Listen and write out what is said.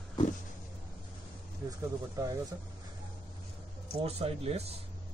इसका दुपट्टा आएगा sir, 4 side lace.